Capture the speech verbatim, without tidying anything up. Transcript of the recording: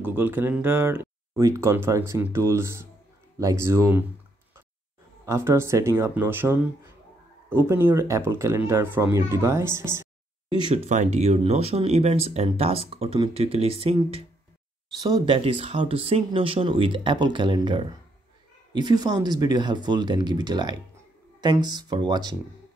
Google Calendar with conferencing tools like Zoom. After setting up Notion, open your Apple Calendar from your device. You should find your Notion events and tasks automatically synced. So that is how to sync Notion with Apple Calendar. If you found this video helpful, then give it a like. Thanks for watching.